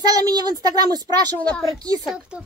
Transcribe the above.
Писала мне в Инстаграм и спрашивала про кисок.